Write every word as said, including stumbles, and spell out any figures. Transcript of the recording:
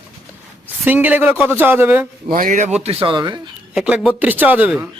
Single এগুলো কত চাওয়া যাবে? ভাই, এটা বত্রিশ চাওয়া যাবে। এক লাখ বত্রিশ চাওয়া যাবে।